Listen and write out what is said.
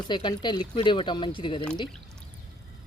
కంటే లిక్విడ్ ఇవ్వటం మంచిది కదండి.